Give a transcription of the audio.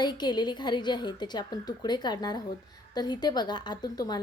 ही केलेली खारी जी आहे त्याचे आपण तुकडे काढणार आहोत. तर इथे बघा, आतून तुम्हाला.